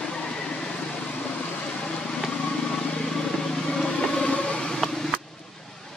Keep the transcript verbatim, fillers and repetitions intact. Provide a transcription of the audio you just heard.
(no speech)